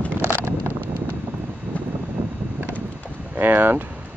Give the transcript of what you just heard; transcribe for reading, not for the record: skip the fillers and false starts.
And